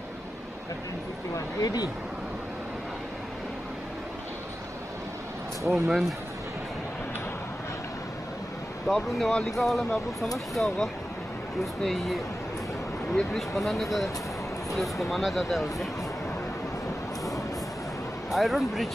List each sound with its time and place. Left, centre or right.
1.3 s speech: left
5.7 s speech: centre
8.8 s speech: centre
18.3 s speech: centre